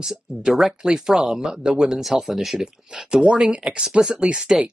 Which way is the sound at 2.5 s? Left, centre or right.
Right.